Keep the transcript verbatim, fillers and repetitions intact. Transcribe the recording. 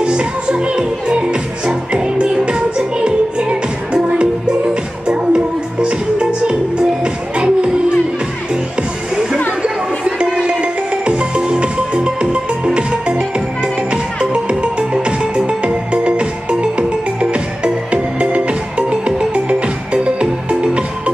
少说一点，想陪你度这一天，多一点，到我心甘情愿爱你。